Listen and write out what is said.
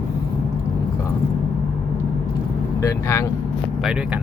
ก็เดินทางไปด้วยกัน